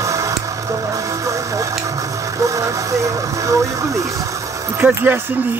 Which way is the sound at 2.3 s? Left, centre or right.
Right.